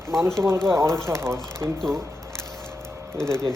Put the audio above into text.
মানুষের মনে করে অনেক সহজ, কিন্তু এই দেখেন।